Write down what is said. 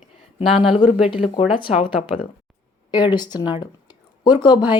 నా నలుగురు బేటీలు కూడా చావు తప్పదు. ఏడుస్తున్నాడు. ఊరుకో భాయ్.